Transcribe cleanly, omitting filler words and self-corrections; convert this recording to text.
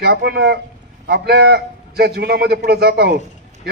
की आपण आपल्या ज्या जीवनामध्ये पुढे जात आहोत.